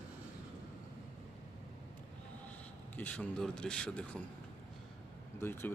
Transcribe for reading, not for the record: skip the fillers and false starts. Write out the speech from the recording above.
কি সুন্দর দৃশ্য দেখুন, দুই।